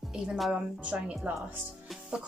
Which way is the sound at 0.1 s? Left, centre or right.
Centre.